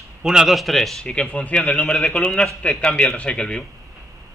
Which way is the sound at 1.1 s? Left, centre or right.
Centre.